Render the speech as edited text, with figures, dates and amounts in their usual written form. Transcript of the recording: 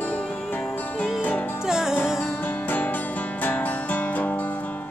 Done.